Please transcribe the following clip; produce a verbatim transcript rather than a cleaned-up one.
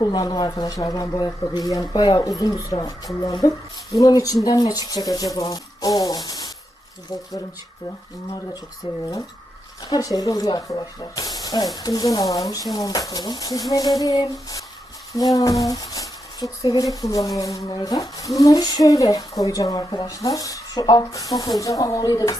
Kullandım arkadaşlar ben bu ayakkabıyı. Yani bayağı uzun bir süre kullandım. Bunun içinden ne çıkacak acaba? Oo. Bu botlarım çıktı. Bunları da çok seviyorum. Her şey de oluyor arkadaşlar. Evet, bunda ne varmış hemen bakalım. Çizmelerim. Ya çok severek kullanıyorum bunları da. Bunları şöyle koyacağım arkadaşlar. Şu alt kısma koyacağım ama orayı da bir